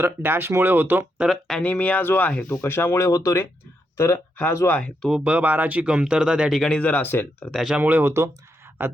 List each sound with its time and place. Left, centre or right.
0.0 s speech: right
1.3 s speech: centre
1.6 s speech: left
2.5 s speech: left
3.1 s speech: left
3.9 s speech: left
5.2 s speech: right
5.8 s speech: centre
6.5 s speech: centre
6.7 s speech: left
7.5 s speech: centre
7.8 s speech: right